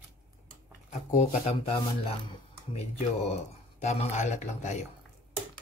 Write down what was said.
Ako katamtaman lang. Medyo tamang alat lang tayo.